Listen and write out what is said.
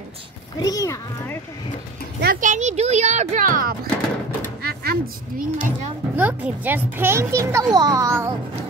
Green art. Now can you do your job? I'm just doing my job. Look, it's just painting the wall.